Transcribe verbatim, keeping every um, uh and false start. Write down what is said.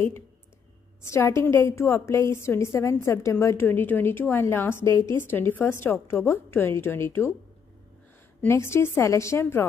Starting date to apply is twenty-seventh September twenty twenty-two and last date is twenty-first October twenty twenty-two. Next is selection process.